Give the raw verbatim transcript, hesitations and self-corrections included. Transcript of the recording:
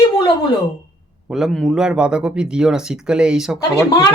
মূলো মূলো। বললাম মূলো আর বাঁধাকপি দিও না, শীতকালে এইসব খাবার।